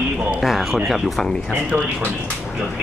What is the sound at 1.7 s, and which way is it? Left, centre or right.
Speech, right.